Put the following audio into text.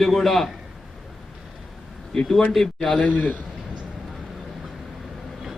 కూడా ఎటువంటి ఛాలెంజ్.